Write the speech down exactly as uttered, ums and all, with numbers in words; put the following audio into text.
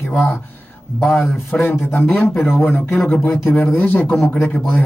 Que va, va al frente también, pero bueno, ¿qué es lo que pudiste ver de ella y cómo crees que podés